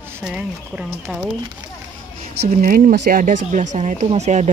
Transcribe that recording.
Saya kurang tahu. Sebenarnya ini masih ada sebelah sana, itu masih ada.